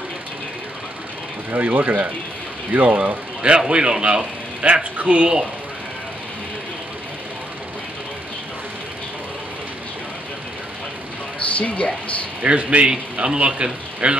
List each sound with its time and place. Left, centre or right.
1.5 s speech: right
11.3 s a sound: left
12.4 s a man's voice: right